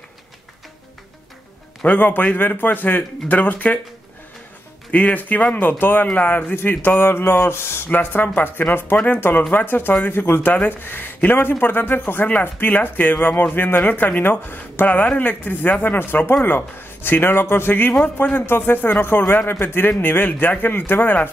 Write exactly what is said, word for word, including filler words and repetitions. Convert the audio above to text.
Bueno, como podéis ver, pues eh, tenemos que ir esquivando todas las todas los, las trampas que nos ponen, todos los baches, todas las dificultades. Y lo más importante es coger las pilas que vamos viendo en el camino para dar electricidad a nuestro pueblo. Si no lo conseguimos, pues entonces tendremos que volver a repetir el nivel, ya que el tema de las